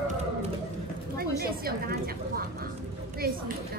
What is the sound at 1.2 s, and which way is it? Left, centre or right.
A woman's voice, right.